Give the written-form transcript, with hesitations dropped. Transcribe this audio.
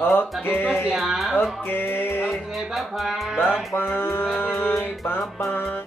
Oke. Bungkus ya. Oke. Oke, bye bye. Bye bye. Bye bye.